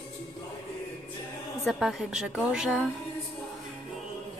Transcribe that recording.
Zapachy Grzegorza.